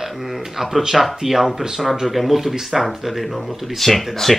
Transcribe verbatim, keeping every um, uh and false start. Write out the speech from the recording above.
Approcciarti a un personaggio che è molto distante da te, no? Molto distante da, Sì, sì.